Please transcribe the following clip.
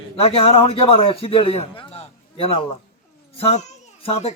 Naki añára honikka banai aiccí de yián? Yián Allah. Sañt, sañt.